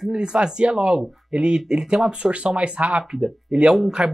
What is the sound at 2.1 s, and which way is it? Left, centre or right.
Speech, right.